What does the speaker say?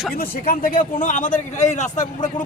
কিন্তু সেখান থেকে কোনো আমাদের এই রাস্তার উপরে কোনো।